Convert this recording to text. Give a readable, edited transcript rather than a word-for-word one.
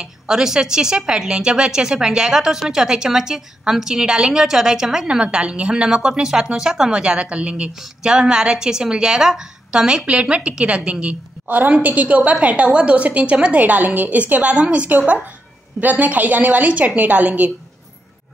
और इसे अच्छे से फेंट लें। जब वह अच्छे से फेंट जाएगा तो उसमें चौथाई चम्मच हम चीनी डालेंगे और चौथाई चम्मच नमक डालेंगे। हम नमक को अपने स्वाद के अनुसार कम और ज़्यादा कर लेंगे। जब हमारा अच्छे से मिल जाएगा तो हम एक प्लेट में टिक्की रख देंगे और हम टिक्की के ऊपर फेंटा हुआ 2 से 3 चम्मच दही डालेंगे। इसके बाद हम इसके ऊपर व्रत में खाई जाने वाली चटनी डालेंगे।